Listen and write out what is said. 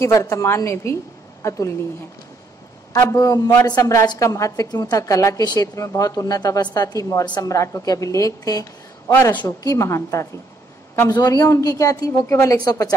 वर्तमान में भी अतुलनीय है। अब मौर्य साम्राज्य का महत्व क्यों था? कला के क्षेत्र में बहुत उन्नत अवस्था थी, मौर्य सम्राटों के अभिलेख थे और अशोक की महानता थी। कमजोरियां उनकी क्या थी? वो केवल 150।